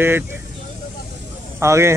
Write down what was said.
आ गए।